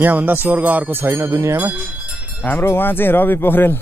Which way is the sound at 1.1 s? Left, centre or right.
Right.